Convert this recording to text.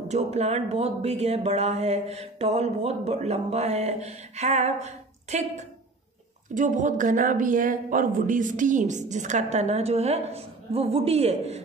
जो प्लांट बहुत बिग है, बड़ा है, टॉल बहुत लंबा है, have thick जो बहुत घना भी है, और वुडी स्टीम्स जिसका तना जो है वो वुडी है।